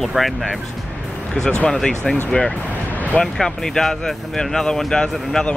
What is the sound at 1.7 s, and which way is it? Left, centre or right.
Speech, centre.